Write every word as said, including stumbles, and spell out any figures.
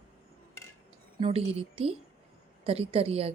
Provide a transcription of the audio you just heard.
ನೋಡಿ, ಈ ರೀತಿ ತರಿ ತರಿಯಾಗಿ.